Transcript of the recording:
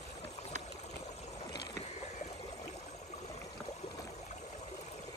(no speech)